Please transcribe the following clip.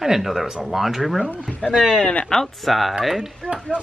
I didn't know there was a laundry room. And then outside.